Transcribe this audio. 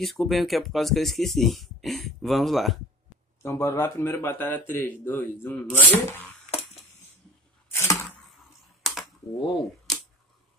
Desculpem que é por causa que eu esqueci. Vamos lá. Então bora lá, primeira batalha, 3, 2, 1, lá. Uou!